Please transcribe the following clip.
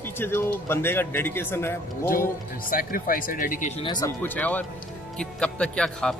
पीछे जो बंदे का डेडिकेशन है, वो जो सैक्रिफाइस है, डेडिकेशन है, सब कुछ है। और कि कब तक क्या खा।